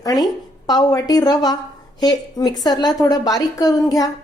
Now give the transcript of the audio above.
आणि पाव वाटी रवा हे मिक्सरला थोडं बारीक करून घ्या.